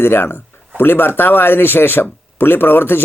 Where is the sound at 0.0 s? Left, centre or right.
Left.